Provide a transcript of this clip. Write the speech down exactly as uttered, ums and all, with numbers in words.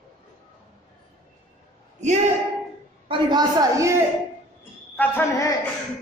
ये परिभाषा, ये कथन है।